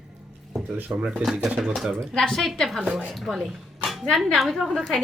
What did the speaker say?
তাহলে সম্রাটকে জিজ্ঞাসা করতে হবে। রাজশাহীরটা ভালো হয় বলে, জানি না, আমি তো কখনো খাইনি।